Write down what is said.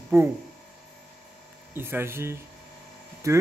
Il s'agit de.